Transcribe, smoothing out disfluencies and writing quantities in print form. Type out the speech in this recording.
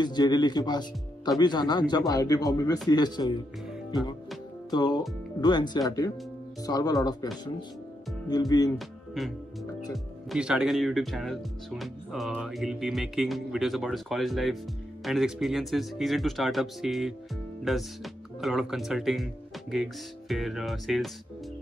JDLE के पास तभी जाना जब IIT Bombay में CS चाहिए. तो do NCERT, solve a lot of questions, you'll be in. That's it. He's starting a new YouTube channel soon. He'll be making videos about his college life and his experiences. He's into startups. He does a lot of consulting gigs, for sales.